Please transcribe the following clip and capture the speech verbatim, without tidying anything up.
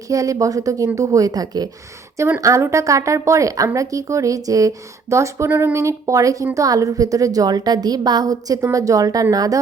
খেয়ালি বশত কিন্তু হয়ে থাকে। যেমন আলুটা কাটার পরে আমরা কি করি যে দশ পনেরো মিনিট পরে কিন্তু আলুর ভেতরে জলটা দিই, বা হচ্ছে তোমার জলটা না দেওয়া।